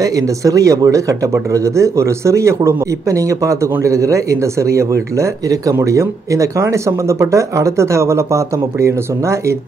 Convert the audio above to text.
இந்த சிறிய வீடு கட்டப்பட்டிருக்குது. ஒரு சிறிய குடும்பம் இப்ப நீங்க பார்த்து கொண்டிருக்கிற இந்த சிறிய வீட்டில் இருக்க முடியும். இந்த காணி சம்பந்தப்பட்ட அடுத்த தகவலை பார்த்தோம் அப்படின்னு சொன்னா,